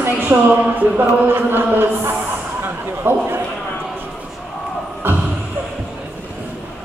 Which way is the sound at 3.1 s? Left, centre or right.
Right.